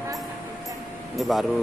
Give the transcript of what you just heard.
Ini baru.